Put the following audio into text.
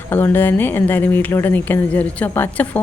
അതുകൊണ്ട് തന്നെ എന്തായാലും വീട്ടിലോട്ട് നിൽക്കാമെന്ന് വിചാരിച്ചു. അപ്പോൾ അച്ഛൻ